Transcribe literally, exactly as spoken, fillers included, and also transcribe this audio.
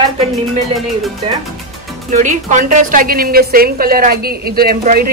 ಕಣ್ ನಿಮ್ಮ ಮೇಲೇನೆ ಇರುತ್ತೆ. ನೋಡಿ, ಕಾಂಟ್ರಾಸ್ಟ್ ಆಗಿ ನಿಮ್ಗೆ ಸೇಮ್ ಕಲರ್ ಆಗಿ ಇದು ಎಂಬ್ರಾಯ್ಡ್ರಿ.